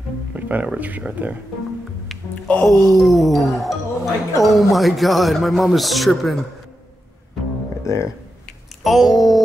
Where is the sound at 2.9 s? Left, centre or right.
Centre.